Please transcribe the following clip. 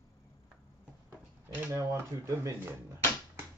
And now on to Dominion.